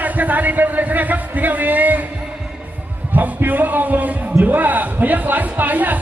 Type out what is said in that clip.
ราชธานีเป็นเลยชนะครับเที่ยวนี้ คำปิวละอองลมหรือว่าพยักไหลตายยาก